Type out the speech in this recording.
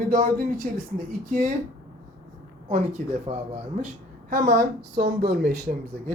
24'ün içerisinde 2 12 defa varmış. Hemen son bölme işlemimize geçelim.